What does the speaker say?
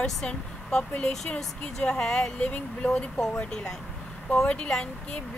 Population उसकी जो है living below the poverty line, poverty line के।